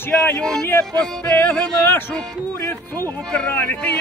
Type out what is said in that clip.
Чаю не поспели, нашу курицу украли.